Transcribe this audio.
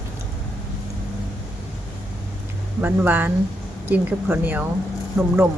หวานๆ กินกับข้าวเหนียว นุ่มๆ